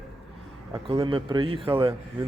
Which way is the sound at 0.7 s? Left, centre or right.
Centre.